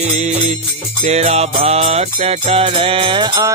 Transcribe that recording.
तेरा भक्त करे।